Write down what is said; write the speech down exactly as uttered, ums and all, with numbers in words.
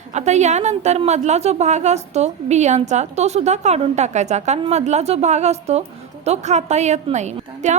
आता यानंतर मधला जो भाग असतो बियांचा तो सुद्धा काढून टाकायचा, कारण मधला जो भाग असतो तो खाता येत नाही. त्या.